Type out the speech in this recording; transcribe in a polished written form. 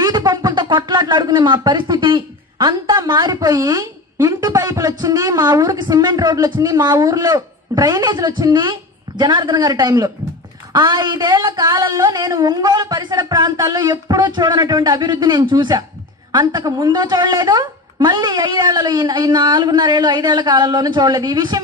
వీధి పంపులతో కొట్లాట్లు ఆడుకునే మా పరిస్థితి అంతా మారిపోయి ఇంటి పైపులు వచ్చింది, మా ఊరికి సిమెంట్ రోడ్లు వచ్చింది, మా ఊర్లో డ్రైనేజీలు వచ్చింది జనార్దన్ గారి టైంలో. ఆ 5 ఏళ్ల కాలంలో నేను ఒంగోలు పరిసర ప్రాంతాల్లో ఎప్పుడూ చూడనటువంటి అభివృద్ధి నేను చూసా. అంతకు ముందు చూడలేదు, మళ్ళీ 5 ఏళ్లలో ఈ 4.5 ఏళ్ళు 5 ఏళ్ల కాలంలోనూ చూడలేదు. ఈ విషయం.